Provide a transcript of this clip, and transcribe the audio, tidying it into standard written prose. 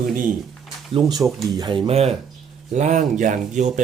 มื้อนี้ลุงโชคดีให้มาล่างอย่างเดียว